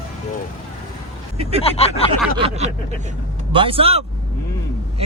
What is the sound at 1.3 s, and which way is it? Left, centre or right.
Speech, centre.